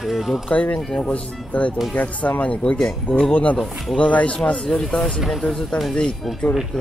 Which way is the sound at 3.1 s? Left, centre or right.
Left.